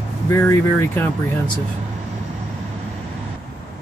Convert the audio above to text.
Very, very comprehensive.